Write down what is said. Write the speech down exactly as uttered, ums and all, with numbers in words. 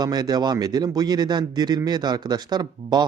Devam edelim. Bu yeniden dirilmeye de arkadaşlar.